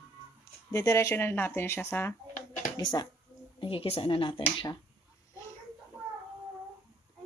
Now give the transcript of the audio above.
Didiretso na natin siya sa gisa. Igigisa na natin siya.